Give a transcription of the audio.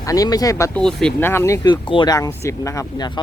อันนี้ไม่ใช่ประตู10นะครับ นี่คือโกดัง10นะครับอย่าเข้า